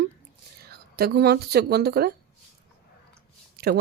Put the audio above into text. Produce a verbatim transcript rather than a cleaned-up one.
তা ঘুমাও তো চোখ বন্ধ করে। চোখ।